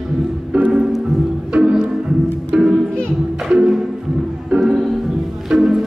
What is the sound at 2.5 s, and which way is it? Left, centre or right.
Music, right.